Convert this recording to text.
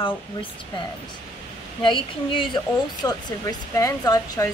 Wristband. Now you can use all sorts of wristbands. I've chosen